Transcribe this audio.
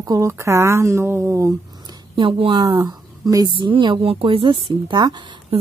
Colocar em alguma mesinha, alguma coisa assim, tá? Mas